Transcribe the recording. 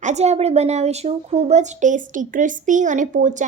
આજે આપણે બનાવીશું ખૂબ જ ટેસ્ટી, ક્રિસ્પી અને પોચા.